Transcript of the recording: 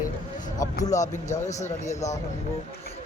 அப்துல்லா பின் ஜஹஸ் ரலியல்லாஹு அன்ஹு.